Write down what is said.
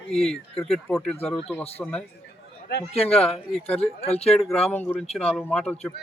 ఈ క్రికెట్ పోటీలు జరుగుతూ వస్తున్నాయి. ముఖ్యంగా ఈ కలిచేడు గ్రామం గురించి నాలుగు మాటలు.